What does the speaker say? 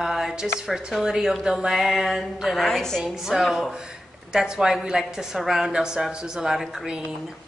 Just fertility of the land and everything. So that's why we like to surround ourselves with a lot of green.